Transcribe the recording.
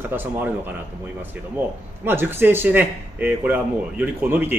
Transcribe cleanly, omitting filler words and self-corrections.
硬さもあるのかなと思いますけども、まあ熟成してね、これはもうよりこう伸びて。